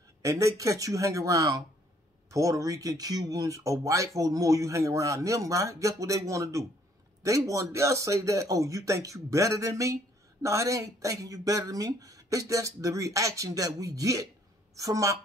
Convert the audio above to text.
And they catch you hang around Puerto Rican, Cubans, or white folks more you hang around them, right? Guess what they want to do? They'll say that, oh, you think you better than me? No, they ain't thinking you better than me. It's just the reaction that we get from our